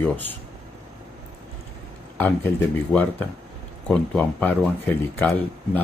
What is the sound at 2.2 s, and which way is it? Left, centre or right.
Speech, centre.